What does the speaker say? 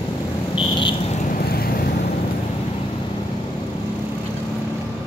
(no speech)